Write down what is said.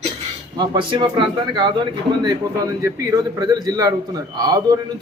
మా పశ్చిమ ప్రాంతానికి ఆదోనికి ఇబ్బంది అయిపోతుందని చెప్పి ఈరోజు ప్రజలు జిల్లా అడుగుతున్నారు. ఆదోని నుంచి.